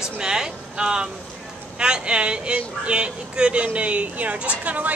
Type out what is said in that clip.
Met, and good in a, you know, just kind of like.